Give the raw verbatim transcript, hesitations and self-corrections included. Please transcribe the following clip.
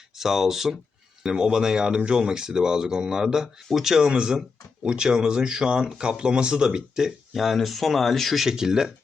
Sağ olsun. O bana yardımcı olmak istedi bazı konularda. Uçağımızın, uçağımızın şu an kaplaması da bitti. Yani son hali şu şekilde.